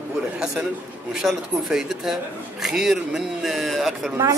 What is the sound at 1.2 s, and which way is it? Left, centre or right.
Speech, centre.